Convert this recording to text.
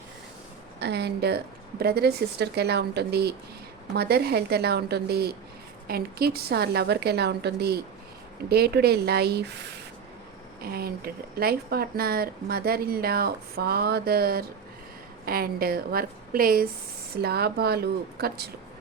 And brother and సిస్టర్కి ఎలా ఉంటుంది, mother health ఎలా ఉంటుంది, and kids are లవర్కి ఎలా ఉంటుంది, day to day life and life partner, mother in law, father and work place, లాభాలు, ఖర్చులు.